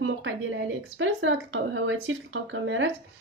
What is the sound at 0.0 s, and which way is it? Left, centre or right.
A woman's voice, right.